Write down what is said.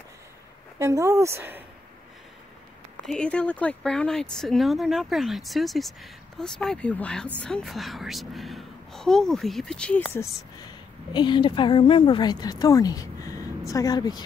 And those, they either look like brown-eyed, no, they're not brown-eyed Susies. Those might be wild sunflowers. Holy bejesus. And if I remember right, they're thorny. So I gotta be